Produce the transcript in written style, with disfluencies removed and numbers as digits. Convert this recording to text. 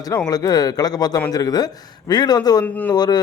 உங்களுக்கு கிழக்கு பார்த்து அமைஞ்சிருக்குது. வீடு வந்து ஒரு